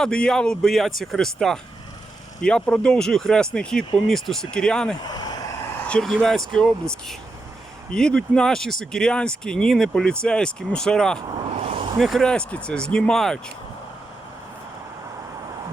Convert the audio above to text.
Диявол бояться Христа. Я продовжую хресний хід по місту Сокиряни Чернівецької області. Їдуть наші сокирянські, ні, не поліцейські, мусора. Не хрестяться, знімають.